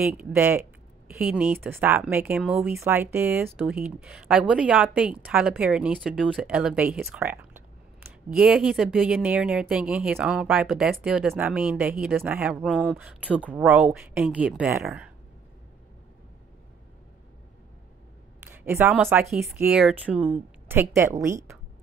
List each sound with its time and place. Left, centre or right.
0.0 s speech: centre
18.5 s a woman's voice: centre